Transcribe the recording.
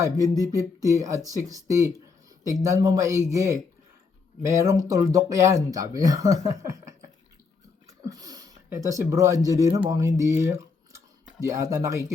Hindi 50 at 60. Tignan mo maigi. Merong tuldok yan, sabi niya. Ito si Bro Angelino, mukhang hindi ata nakikinig.